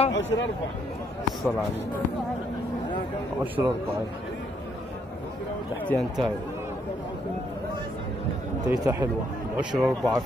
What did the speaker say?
10 4. الصلاة على النبي. 10 4 تحتها انتاي. تيتا حلوة. 10 4.